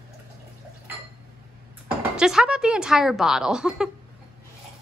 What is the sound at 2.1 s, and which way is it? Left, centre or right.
A woman's voice, centre.